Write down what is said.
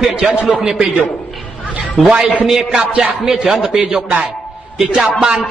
ភាគច្រើនឆ្លោះគ្នាពេលយប់ វាយគ្នាកាប់ចាក់គ្នាច្រើនទៅពេលយប់ដែរ គេចាប់បាន។